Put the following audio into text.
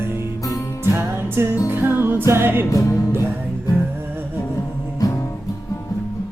ไม่มีทางจะเข้าใจมันได้เลย